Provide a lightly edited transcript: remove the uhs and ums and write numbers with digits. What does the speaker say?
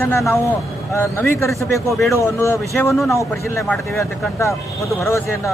ನಾವು ನವೀಕರಿಸಬೇಕು ಬೇಡ ಅನ್ನುವ ವಿಷಯವನ್ನು ನಾವು ಪರಿಶೀಲನೆ ಮಾಡ್ತೇವೆ ಅಂತಕ್ಕಂಥ ಒಂದು ಭರವಸೆಯನ್ನು.